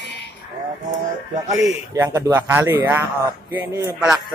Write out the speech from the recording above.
Dua kali. Yang kedua kali ya. Oke, ini.